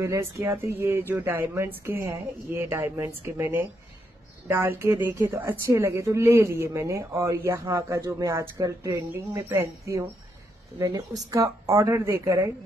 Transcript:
Jewellers किया तो ये जो डायमंड्स के हैं, ये डायमंड्स के मैंने डाल के देखे तो अच्छे लगे तो ले लिए मैंने। और यहाँ का जो मैं आजकल ट्रेंडिंग में पहनती हूँ तो मैंने उसका ऑर्डर देकर आई।